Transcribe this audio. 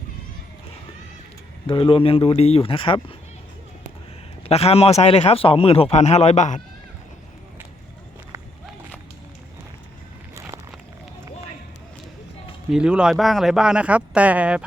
โดยรวมยังดูดีอยู่นะครับ ราคามอไซค์เลยครับ 26,500 บาท มีริ้วรอยบ้างอะไรบ้างนะครับ แต่